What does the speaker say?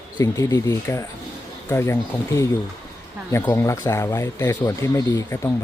สิ่งที่ดีๆ ก็ยังคงที่อยู่ ยังคงรักษาไว้ แต่ส่วนที่ไม่ดีก็ต้อง